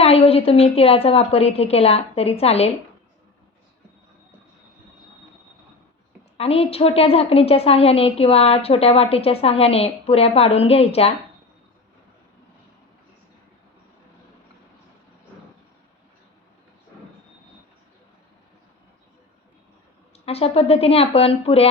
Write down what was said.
ऐवजी तुम्ही तिळाचा वापर इथे केला तरी चालेल. आणि छोट्या झाकणीच्या साहाय्याने किंवा छोट्या वाटीच्या साहाय्याने पुऱ्या पाडून घ्यायच्या. अशा पद्धतीने आपण पुऱ्या.